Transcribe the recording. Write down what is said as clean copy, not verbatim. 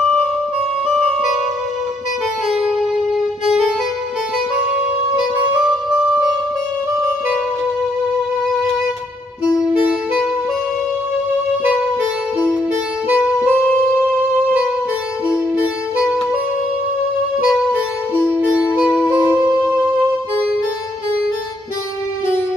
(no speech)